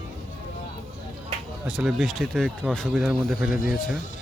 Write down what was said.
আসলে বৃষ্টিতে একটু অসুবিধার মধ্যে ফেলে দিয়েছে।